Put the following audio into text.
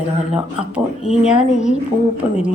വരുമല്ലോ. അപ്പോൾ ഞാൻ ഈ പൂപ്പ്.